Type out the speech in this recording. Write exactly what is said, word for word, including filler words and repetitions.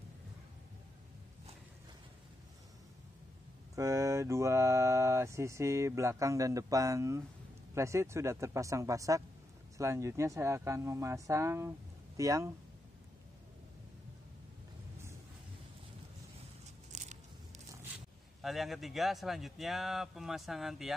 Kedua sisi belakang dan depan flysheet sudah terpasang pasak. Selanjutnya saya akan memasang tiang. Hal yang ketiga, selanjutnya pemasangan tiang.